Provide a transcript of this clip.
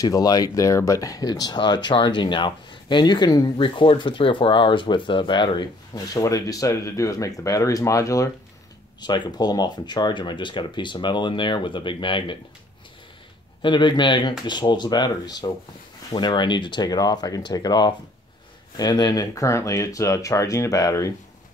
See the light there, but it's charging now. And you can record for 3 or 4 hours with the battery. And so what I decided to do is make the batteries modular so I can pull them off and charge them. I just got a piece of metal in there with a big magnet. And the big magnet just holds the batteries. So whenever I need to take it off, I can take it off. And then currently it's charging the battery.